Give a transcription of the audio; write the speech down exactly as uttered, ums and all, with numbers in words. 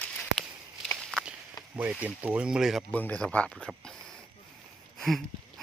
บ่ได้เตรียมตัวยังมาเลยครับเบิ่งแต่สภาพครับ